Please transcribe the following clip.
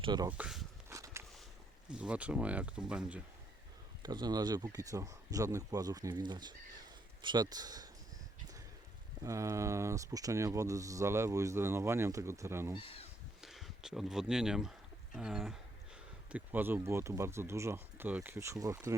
Jeszcze rok. Zobaczymy, jak to będzie. W każdym razie póki co żadnych płazów nie widać. Przed spuszczeniem wody z zalewu i zdrenowaniem tego terenu, czy odwodnieniem, tych płazów było tu bardzo dużo. To jak już chyba w którymś